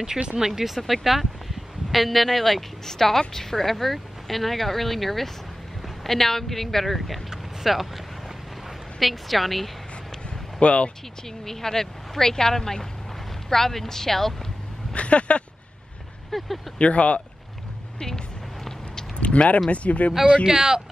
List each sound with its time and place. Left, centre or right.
0.2 s speech: right
0.6 s a woman's voice: centre
9.0 s a woman's voice: centre
10.6 s speech: left
11.4 s speech: centre
15.0 s a sound: left
16.3 s speech: centre
16.7 s speech: left
17.9 s speech: left
19.1 s a sound: left
19.7 s speech: left
20.4 s speech: right